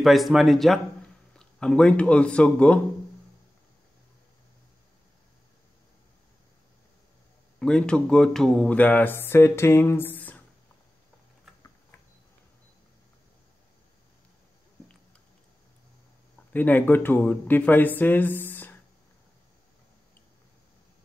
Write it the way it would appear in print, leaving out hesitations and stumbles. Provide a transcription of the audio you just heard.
Device manager. I'm going to also go. I'm going to go to the settings. Then I go to devices.